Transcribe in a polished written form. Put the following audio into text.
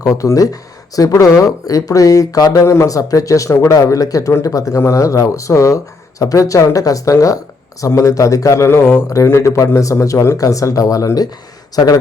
అవుతుంది. సో ఇప్పుడు ఈ కార్డు అనేది మనం సపరేట్ చేసినా కూడా వీళ్ళకి ఎటువంటి పథకం అనేది రావు. సో సపరేట్ చేయాలంటే ఖచ్చితంగా సంబంధిత అధికారులను, రెవెన్యూ డిపార్ట్మెంట్ సంబంధించిన వాళ్ళని కన్సల్ట్ అవ్వాలండి. సో అక్కడ.